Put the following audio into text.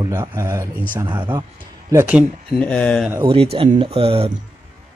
الإنسان هذا، لكن أريد أن.